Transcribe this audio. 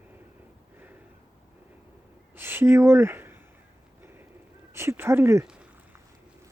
10월 18일.